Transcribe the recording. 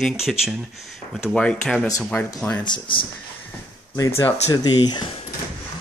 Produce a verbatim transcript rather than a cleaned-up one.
In kitchen with the white cabinets and white appliances. Leads out to the